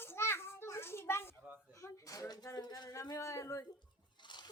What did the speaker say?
না, তুমি। কারণ আমি লই।